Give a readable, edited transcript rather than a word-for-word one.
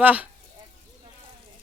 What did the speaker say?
বাহ।